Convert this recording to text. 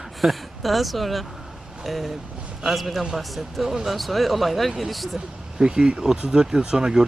Daha sonra Azmi'den bahsetti. Ondan sonra olaylar gelişti. Peki 34 yıl sonra gördüğün